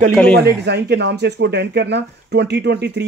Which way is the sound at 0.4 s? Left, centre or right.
Right.